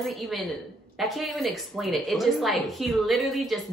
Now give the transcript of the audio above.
I can't even explain it. It's just like he literally just